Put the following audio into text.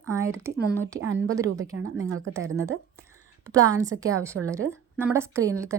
1350 രൂപയ്ക്കാണ് നിങ്ങൾക്ക് തരുന്നത്. പ്ലാന്റ്സ് ഒക്കെ ആവശ്യമുള്ളവർ നമ്മുടെ സ്ക്രീനിൽ തന്നെ.